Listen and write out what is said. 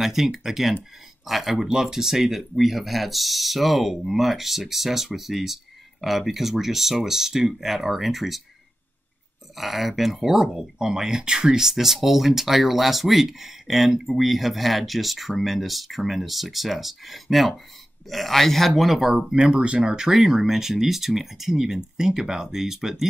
I think, again, I would love to say that we have had so much success with these because we're just so astute at our entries. I've been horrible on my entries this whole entire last week, and we have had just tremendous, tremendous success. Now, I had one of our members in our trading room mention these to me. I didn't even think about these, but these